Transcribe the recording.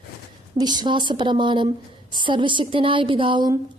വിശ്വാസ പ്രമാണം. സർവശക്തനായ പിതാവും